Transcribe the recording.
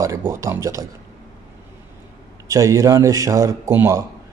ءِ بہتام جتگ۔ چہ ایران ءِ شہر قم ءَ۔